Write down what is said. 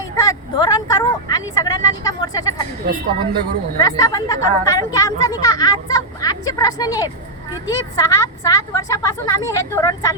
इथं धोरण करू आणि सगळ्यांना नाही का मोर्चाच्या खाली देऊ. रस्ता बंद करू म्हणा. रस्ता बंद करू, कारण की आमचा नाही का आजचे प्रश्न नाही, किती 6-7 वर्षापासून आम्ही हे धोरण चालू.